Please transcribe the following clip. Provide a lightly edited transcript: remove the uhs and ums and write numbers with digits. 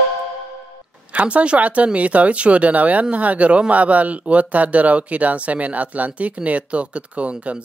57% ሽወደናውያን ሃገሮም ኣባል ወታደራዊ ኪዳን ሰሜን ኣትላንቲክ ኔቶ ክትከውን ከም።